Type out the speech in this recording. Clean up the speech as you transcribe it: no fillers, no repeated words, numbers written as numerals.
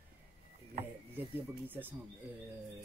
La diabolisation.